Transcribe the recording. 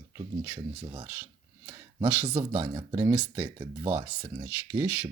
Тут нічого не завершено. Наше завдання — перемістити два сірнички, щоб